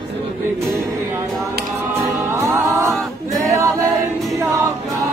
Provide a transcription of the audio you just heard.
দেয়ালের।